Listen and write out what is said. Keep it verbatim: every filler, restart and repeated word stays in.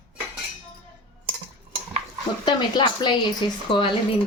మొత్తం ఇట్లా అప్లై చేసేసుకోవాలి దీనికి.